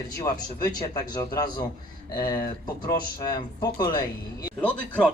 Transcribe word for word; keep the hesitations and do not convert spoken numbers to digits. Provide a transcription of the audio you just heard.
Potwierdziła przybycie, także od razu e, poproszę po kolei. Lody.